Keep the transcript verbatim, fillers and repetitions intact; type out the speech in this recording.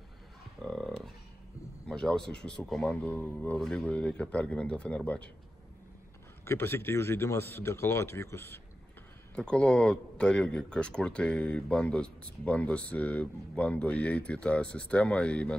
Uh, mažiausiai iš visų komandų Eurolygoje reikia pergyventi dėl Fenerbahce. Kaip pasikeitė jų žaidimas su De Colo atvykus? De Colo dar irgi kažkur tai bando, bandosi, bando įeiti į tą sistemą, į